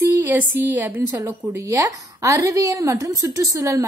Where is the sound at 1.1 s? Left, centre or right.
Right.